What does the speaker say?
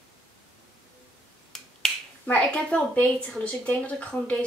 Maar ik heb wel betere, dus ik denk dat ik gewoon deze.